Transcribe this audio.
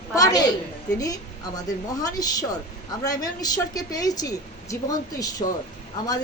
পারে। তিনি আমাদের মহান ঈশ্বর। আমরা এমন ঈশ্বরকে পেয়েছি, জীবন্ত ঈশ্বর আমাদের।